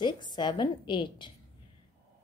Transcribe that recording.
6, 7, 8।